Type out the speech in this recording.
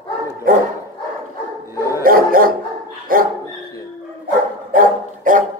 Good dog. Yeah. Good kid.